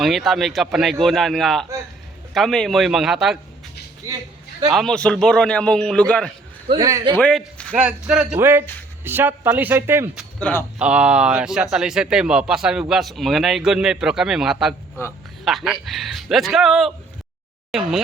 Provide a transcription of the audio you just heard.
Mangita mi kapanaygunan nga kami mo'y manghatag. Amo sulboro ni among lugar. Wait, wait. Shot Talisay team. Ah, shot Talisay team. Oh, pasa mi bugas, mga naigon mi pero kami manghatag. Let's go. Mga